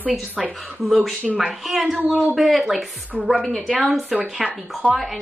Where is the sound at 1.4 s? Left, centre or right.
Centre.